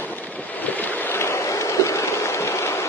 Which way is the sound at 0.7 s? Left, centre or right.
Left.